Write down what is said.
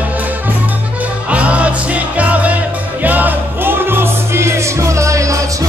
A ciekawe, jak u Ruski. Ciulajla.